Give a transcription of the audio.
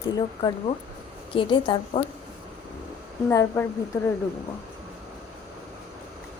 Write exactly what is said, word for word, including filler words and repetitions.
তিলক কাটবো, কেটে তারপর তারপর ভিতরে ঢুকবো।